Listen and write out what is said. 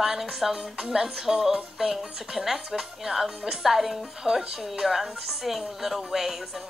Finding some mental thing to connect with. You know, I'm reciting poetry or I'm seeing little ways in